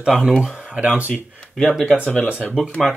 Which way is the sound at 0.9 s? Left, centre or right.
Right.